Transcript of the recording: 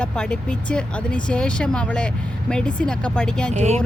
പഠിപ്പിച്ച് അതിനുശേഷം അവളെ മെഡിസിനൊക്കെ പഠിക്കാൻ.